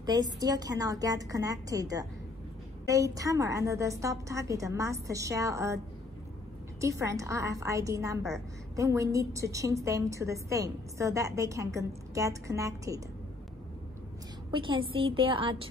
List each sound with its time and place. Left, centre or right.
0.0 s a woman's voice: centre
6.8 s a woman's voice: centre
14.5 s a woman's voice: centre